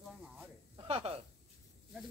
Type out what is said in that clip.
Ngare.